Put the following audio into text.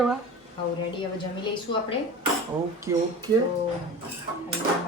હવે રેડી, હવે જમી લઈશું આપણે. Okay. તો અહીંયા.